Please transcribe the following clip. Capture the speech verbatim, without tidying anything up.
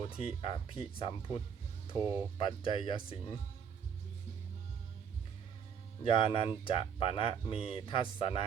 ธิอภิสัมพุทโธปัจจยสิง ญาณัญจะปนะเมทัสสนะ